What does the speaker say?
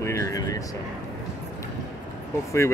Clean or anything, so hopefully.